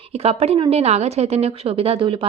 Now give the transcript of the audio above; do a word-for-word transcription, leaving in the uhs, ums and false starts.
ఇక అప్పటి నుండి నాగ చైతన్యకు శోభితా ధూళిపాల.